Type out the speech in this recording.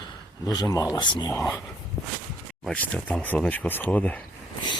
Дуже мало снігу. Бачите, там сонечко сходить.